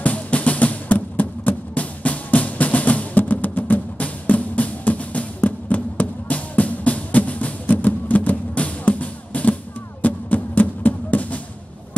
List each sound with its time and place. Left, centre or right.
0.0 s music: left